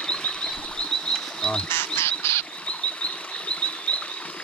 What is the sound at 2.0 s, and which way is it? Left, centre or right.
Bird, left.